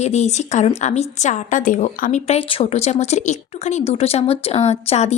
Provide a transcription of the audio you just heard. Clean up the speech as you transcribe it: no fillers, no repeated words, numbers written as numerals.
দিয়েছি, কারণ আমি চাটা দেবো। আমি প্রায় ছোটো চামচের একটুখানি দুটো চামচ চা।